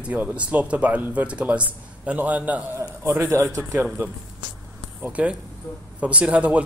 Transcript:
هذا ال slope تبع ال vertical lines، لأنه أنا already I took care of them، okay؟ فبصير هذا هو.